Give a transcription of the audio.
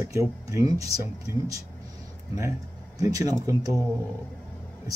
Aqui é o print, isso é um print, né? Print não, que eu não tô.